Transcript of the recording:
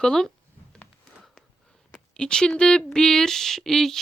Bakalım. İçinde 1, 2,